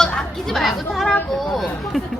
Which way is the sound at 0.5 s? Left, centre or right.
Centre.